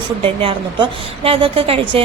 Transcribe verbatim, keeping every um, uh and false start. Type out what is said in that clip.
Food തന്നെയായിരുന്നു. അപ്പോൾ ഞാൻ അതൊക്കെ കഴിച്ച്.